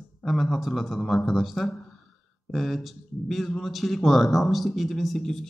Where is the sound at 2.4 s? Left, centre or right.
Centre.